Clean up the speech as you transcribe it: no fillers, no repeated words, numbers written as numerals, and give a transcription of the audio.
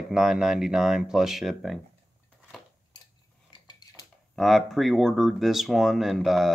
$9.99 plus shipping. I pre-ordered this one and